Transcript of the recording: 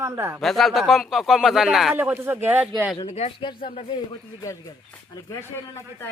আমরা ভেজাল তো কম কম বাজার না। খালি কইতেছো gas gas, মানে গ্যাস গ্যাস, আমরা বেশি কইতেছি গ্যাস গ্যাস, মানে গ্যাস এলে নাকি তাই।